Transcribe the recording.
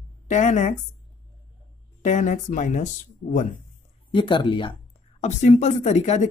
Tan x minus 1, ये कर लिया। अब सिंपल से तरीका है।